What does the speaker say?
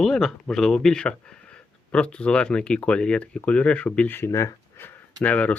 Можливо, більша. Просто залежно який колір. Є такі кольори, що більші не виростають.